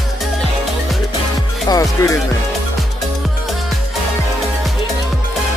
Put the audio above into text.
Oh, screw this man.